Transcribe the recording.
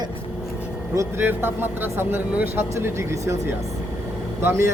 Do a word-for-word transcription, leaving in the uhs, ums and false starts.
রোদ্রের তাপমাত্রা সামনের লোকের সাতচল্লিশ ডিগ্রি সেলসিয়াস। তো আমি।